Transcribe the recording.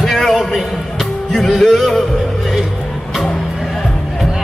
Tell me you love me.